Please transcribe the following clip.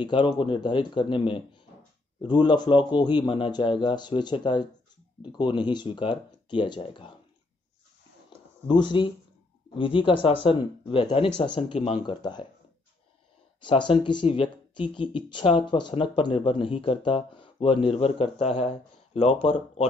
अधिकारों को निर्धारित करने में rule of law को ही माना जाएगा, स्वेच्छता को नहीं स्वीकार किया जाएगा। दूसरी, विधि का शासन वैधानिक शासन की मांग करता है। शासन किसी व्यक्ति की इच्छा अथवा सनक पर निर्भर नहीं करता, वह निर्भर करता है लॉ पर। और।